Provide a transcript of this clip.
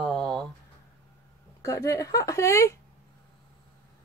Katehá'hre.